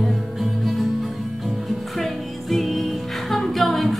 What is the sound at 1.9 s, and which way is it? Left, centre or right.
Music, centre.